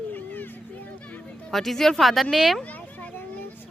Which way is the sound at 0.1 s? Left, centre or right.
Left.